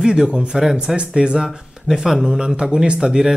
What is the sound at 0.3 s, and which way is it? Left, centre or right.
Speech, right.